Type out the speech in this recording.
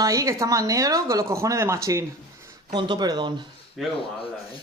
Ahí que está más negro que los cojones de Machín. Con todo perdón. Mira cómo habla, ¿eh?